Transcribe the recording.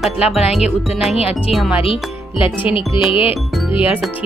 पतला बनाएंगे उतना ही अच्छी हमारी लच्छे निकलेंगे, लेयर्स अच्छी।